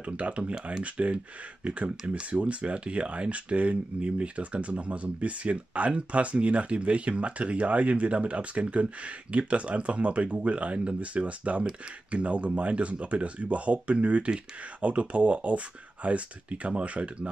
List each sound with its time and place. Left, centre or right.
0.0 s speech: right